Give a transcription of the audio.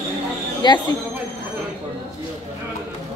Ya sí.